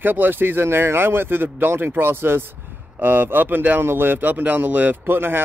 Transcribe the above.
Couple STs in there, and I went through the daunting process of up and down the lift, up and down the lift, putting a half.